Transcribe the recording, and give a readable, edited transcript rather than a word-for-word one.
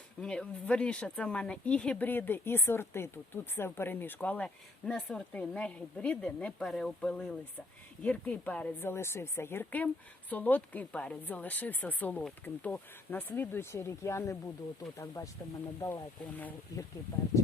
Верніше, це в мене і гібриди, і сорти тут. Тут все в переміжку, але не сорти, не гібриди не переопилилися. Гіркий перець залишився гірким, солодкий перець залишився солодким. То на слідуючий рік я не буду, ото так, бачите, в мене далеко воно гіркий перчик.